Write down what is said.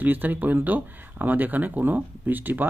30 তারিখ পর্যন্ত আমাদের এখানে কোনো বৃষ্টিপাত।